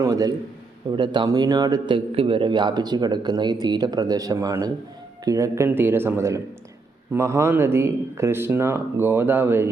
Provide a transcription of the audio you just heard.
മുതൽ ഇവിടെ തമിഴ്നാട് തെക്ക് വരെ വ്യാപിച്ചു കിടക്കുന്ന ഈ തീരപ്രദേശമാണ് കിഴക്കൻ തീരസമതലം. മഹാനദി, കൃഷ്ണ, ഗോദാവരി.